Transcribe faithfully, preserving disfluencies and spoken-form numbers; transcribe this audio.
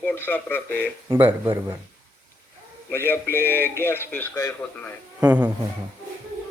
पोट साफ राहते. बरं बरं बरं. म्हणजे आपले गॅस पीस काही होत नाही. हं, हं, हं, हं.